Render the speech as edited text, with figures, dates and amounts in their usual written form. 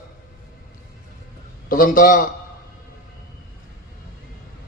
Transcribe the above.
प्रथमतः.